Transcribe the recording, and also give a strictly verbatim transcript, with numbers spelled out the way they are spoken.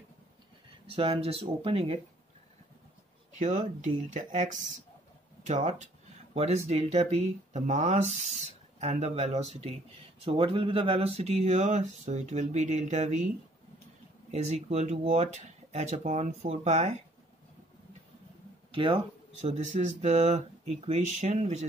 So I'm just opening it here, delta x dot, what is delta P? The mass and the velocity. So what will be the velocity here? So it will be delta V is equal to what? H upon four pi. Clear? So this is the equation which is